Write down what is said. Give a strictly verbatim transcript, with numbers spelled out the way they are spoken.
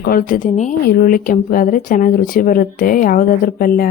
ಕೊಳ್ತಿದ್ದೀನಿ. ಈರುಳ್ಳಿ ಕೆಂಪಗಾದರೆ ಚೆನ್ನಾಗಿ ರುಚಿ ಬರುತ್ತೆ ಯಾವುದಾದ್ರೂ ಪಲ್ಯ.